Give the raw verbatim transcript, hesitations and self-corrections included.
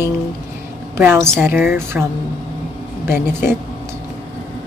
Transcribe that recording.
Brow Setter from Benefit.